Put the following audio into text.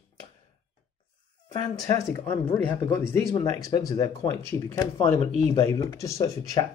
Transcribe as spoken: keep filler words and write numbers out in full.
Fantastic. I'm really happy I got these. These weren't that expensive. They're quite cheap. You can find them on eBay. Look, just search for Chat.